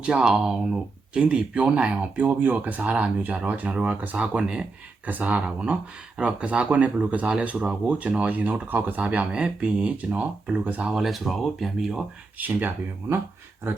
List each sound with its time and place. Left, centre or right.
0.0 s speech: centre
11.0 s speech: centre
12.4 s speech: right